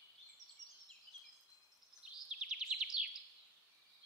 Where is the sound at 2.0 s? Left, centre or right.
Centre.